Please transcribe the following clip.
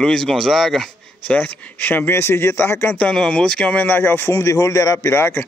Luiz Gonzaga, certo? Chambinho esses dias tava cantando uma música em homenagem ao fumo de rolo de Arapiraca.